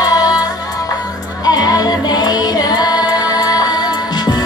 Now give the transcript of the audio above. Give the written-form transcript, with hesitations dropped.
Elevator.